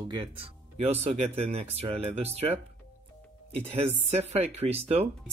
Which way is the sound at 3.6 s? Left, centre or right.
Right.